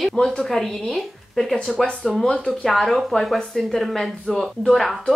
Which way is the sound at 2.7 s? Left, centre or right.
Centre.